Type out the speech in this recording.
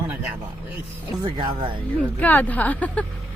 না, গাধা, এই গাধা। গাধা।